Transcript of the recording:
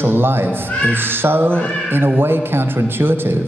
Life is so, in a way, counterintuitive.